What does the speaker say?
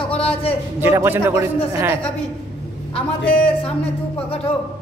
করা আছে, যেটা পছন্দ করিস, হ্যাঁ। সেটা খাবি। আমাদের সামনে তুই পকেট হোক।